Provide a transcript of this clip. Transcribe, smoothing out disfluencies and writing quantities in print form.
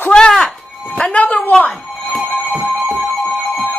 Crap! Another one!